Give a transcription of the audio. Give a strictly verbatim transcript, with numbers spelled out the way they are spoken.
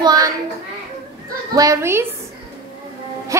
One. Where is?